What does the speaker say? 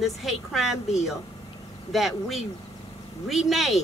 This hate crime bill that we rename.